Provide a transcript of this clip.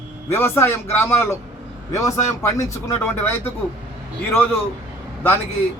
వ్యవసాయం గ్రామాలలో వ్యవసాయం పండించుకున్నటువంటి రైతుకు ఈరోజు దానికి